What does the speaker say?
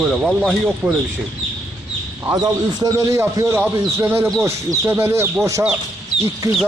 Böyle vallahi yok böyle bir şey. Adam üflemeli yapıyor abi, üflemeli boş. Üflemeli boşa ilk gün.